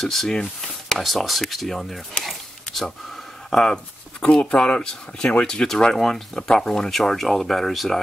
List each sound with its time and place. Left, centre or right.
0.0 s speech: centre